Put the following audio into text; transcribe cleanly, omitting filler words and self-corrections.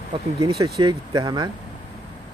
Bakın geniş açıya gitti hemen.